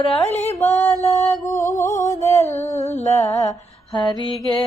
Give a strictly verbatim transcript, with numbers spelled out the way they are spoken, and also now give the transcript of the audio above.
ಮಲಗುವುದೆಲ್ಲ Harige.